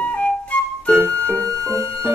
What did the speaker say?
(no speech)